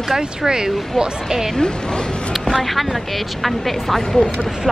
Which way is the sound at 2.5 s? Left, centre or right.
Centre.